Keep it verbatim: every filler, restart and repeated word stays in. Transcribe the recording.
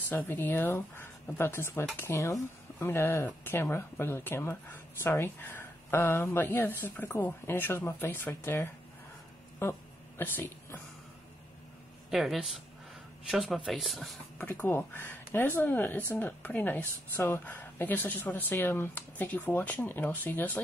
Uh, video about this webcam. I mean, uh, camera, regular camera. Sorry. Um, but yeah, this is pretty cool. And it shows my face right there. Oh, let's see. There it is. Shows my face. Pretty cool. And it's, it's pretty nice. So, I guess I just want to say, um, thank you for watching, and I'll see you guys later.